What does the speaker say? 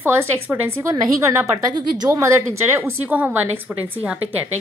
First x potency को नहीं करना पड़ता, क्योंकि जो मदर टिंचर है उसी को हम 1x potency यहाँ पे कहते हैं।